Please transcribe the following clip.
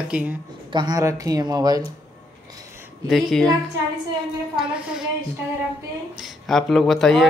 की हैं, कहाँ रखी है मोबाइल? देखिए। 1,40,000 मेरे फॉलोअर्स हो गए इंस्टाग्राम पे। आप लोग बताइए।